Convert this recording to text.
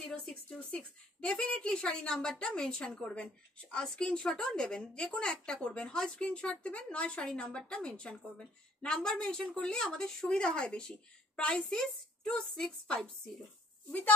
0626। Definitely sari নাম্বারটা mention করবেন, স্ক্রিনশটও দেবেন, যে কোনো একটা করবেন, হয় স্ক্রিনশট দেবেন, নয় শাড়ি নাম্বারটা মেনশন করবেন। নাম্বার মেনশন করলে আমাদের সুবিধা হয় বেশি। Price is 2650 without.